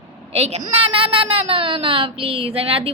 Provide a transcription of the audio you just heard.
এই না না না না না না না, প্লিজ, আমি আর দিব।